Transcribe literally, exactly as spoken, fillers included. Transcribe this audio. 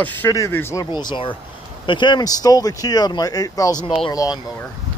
How shitty these liberals are. They came and stole the key out of my eight thousand dollar lawnmower.